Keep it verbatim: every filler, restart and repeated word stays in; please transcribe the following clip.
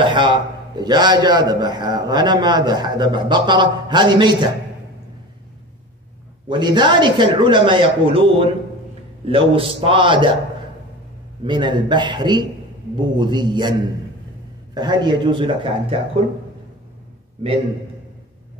دجاجة، ذبح غنمة، ذبح بقرة، هذه ميتة. ولذلك العلماء يقولون لو اصطاد من البحر بوذيا فهل يجوز لك أن تأكل من؟